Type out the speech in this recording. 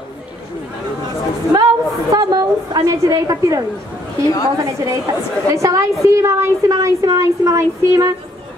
Mãos, só mãos à minha direita, pirâmide. Aqui, mãos à minha direita. Deixa lá em cima, lá em cima, lá em cima, lá em cima, lá em cima.